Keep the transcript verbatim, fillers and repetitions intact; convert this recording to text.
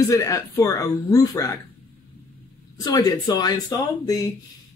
It at, for a roof rack. So I did. So I installed the